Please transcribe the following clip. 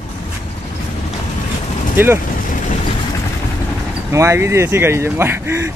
ꯏꯜꯂꯨ꯫ ꯅꯨꯡꯉꯥꯏꯕꯤꯗꯤ ꯁꯤ ꯒꯥꯔꯤꯁꯦ꯫